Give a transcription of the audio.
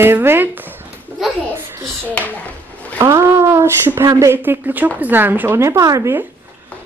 Evet. Bu da eski şeyler. Aa, şu pembe etekli çok güzelmiş. O ne Barbie?